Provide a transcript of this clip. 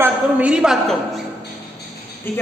बात करूं, मेरी बात करूं, ठीक है।